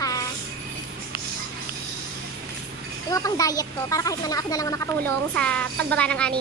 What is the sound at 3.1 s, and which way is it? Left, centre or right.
A child's voice, centre.